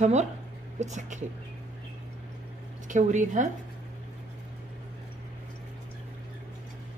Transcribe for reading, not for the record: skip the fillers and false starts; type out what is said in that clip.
تمر وتسكرين، تكورينها.